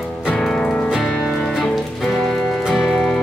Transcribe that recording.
(no speech)